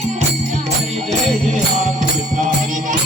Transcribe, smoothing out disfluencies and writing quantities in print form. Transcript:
Hari Jai Jai Ram Krishna Hari.